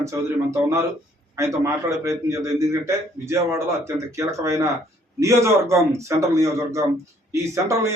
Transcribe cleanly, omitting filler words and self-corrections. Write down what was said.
చౌదరి మనతో ఉన్నారు. ఆయనతో మాట్లాడే ప్రయత్నం చేద్దాం. ఎందుకంటే విజయవాడలో అత్యంత కీలకమైన నియోజకవర్గం సెంట్రల్ నియోజకవర్గం. ఈ సెంట్రల్